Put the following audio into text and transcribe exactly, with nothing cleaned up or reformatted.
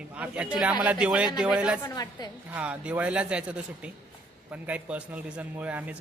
Actually आम्हाला दिवाळी दिवाळीलाच पण वाटतंय. हां, दिवाळीलाच जायचं होतं सुट्टी, पण काही पर्सनल रिझनमुळे आम्हीच.